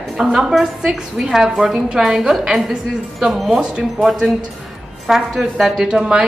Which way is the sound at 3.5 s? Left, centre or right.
Centre.